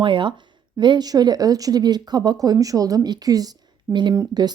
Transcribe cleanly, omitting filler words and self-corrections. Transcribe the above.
Maya ve şöyle ölçülü bir kaba koymuş olduğum 200 milim.